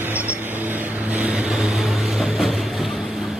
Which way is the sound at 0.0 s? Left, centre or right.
Right.